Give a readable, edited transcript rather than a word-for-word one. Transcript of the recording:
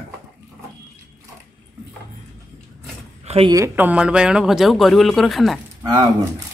ଇଏ ଟମାଟୋ ବାଇଗଣ ଭଜାକୁ ଗରିବ ଲୋକର ଖାନା। ଆଉ କଣ?